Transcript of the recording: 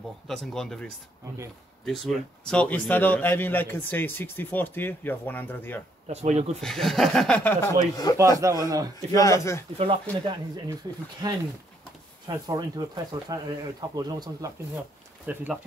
Doesn't go on the wrist. Okay. This will. So instead of having like say 60-40, you have 100 here. That's why you're good for. That's why you pass that one now. If you're locked in at that, and if you can transfer into a press or a top load, you know when someone's locked in here. So if he's locked